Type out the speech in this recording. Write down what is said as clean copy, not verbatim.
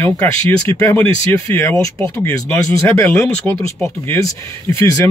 Caxias, que permanecia fiel aos portugueses. Nós nos rebelamos contra os portugueses e fizemos